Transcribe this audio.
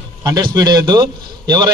100 speed వేయద్దు. ఎవరైనా.